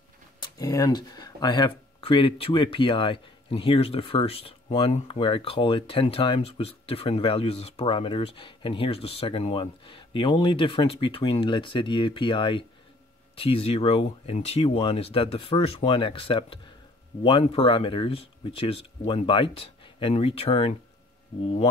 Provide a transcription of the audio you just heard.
And I have created two API, and here's the first one where I call it 10 times with different values as parameters, and here's the second one. The only difference between, let's say, the API T0 and T1 is that the first one accepts one parameters, which is 1 byte, and return